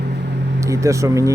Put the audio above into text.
І те, що мені.